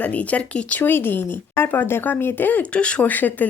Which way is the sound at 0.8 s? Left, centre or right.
Left.